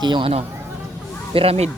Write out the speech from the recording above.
Yung ano, pyramid.